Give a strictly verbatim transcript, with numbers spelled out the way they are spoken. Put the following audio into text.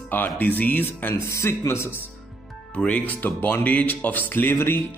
our disease and sicknesses, breaks the bondage of slavery.